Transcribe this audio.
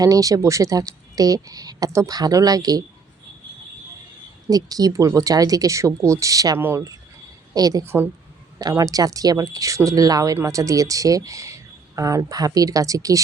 এখানে এসে বসে থাকতে এত ভালো লাগে যে কি বলবো, চারিদিকে সবুজ শ্যামল। এই দেখুন আমার চাচি আবার কি সুন্দর লাউয়ের মাচা দিয়েছে, আর ভাবির কাছে কি।